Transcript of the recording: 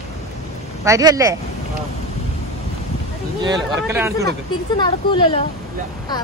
വരുമല്ലേ? തിരിച്ച് നടക്കൂലല്ലോ.